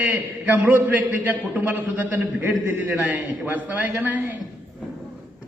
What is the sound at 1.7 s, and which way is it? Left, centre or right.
A man's voice, right.